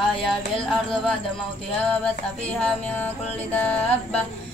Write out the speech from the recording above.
أحيا به الأرض بعد موتها وبث فيها من كل دابة.